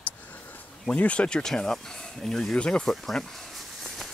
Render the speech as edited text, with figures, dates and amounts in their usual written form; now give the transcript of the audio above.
When you set your tent up and you're using a footprint,